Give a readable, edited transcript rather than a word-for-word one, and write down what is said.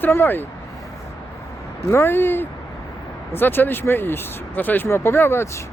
Tramwaj. No i zaczęliśmy iść. Zaczęliśmy opowiadać.